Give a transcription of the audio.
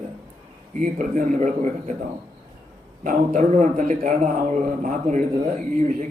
ಈ ಪ್ರಜ್ಞೆಯನ್ನು ಬೆಳ್ಕೋಬೇಕಾಗತ್ತೆ ನಾವು. ನಾವು ತರುಣರು ಅಂತಲ್ಲಿ ಕಾರಣ ಅವರು ಮಹಾತ್ಮರು ಹೇಳಿದ್ರೆ ಈ ವಿಷಯಕ್ಕೆ.